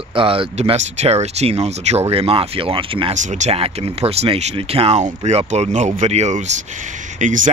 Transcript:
Domestic terrorist team known as the Troll Brigade Mafia launched a massive attack, an impersonation account, re-uploading the whole videos.